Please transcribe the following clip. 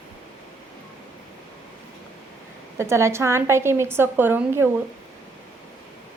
तर चला छानपैकी मिक्सअप करून घेऊ.